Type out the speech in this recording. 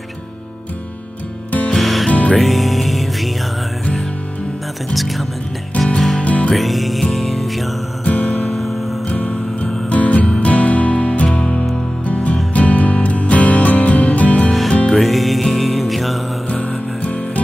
Graveyard. Nothing's coming next. Graveyard. Graveyard.